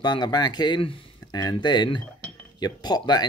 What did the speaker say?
Bung her back in, and then you pop that